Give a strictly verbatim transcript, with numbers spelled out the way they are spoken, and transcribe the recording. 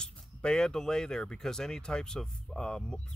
Bad delay there because any types of um,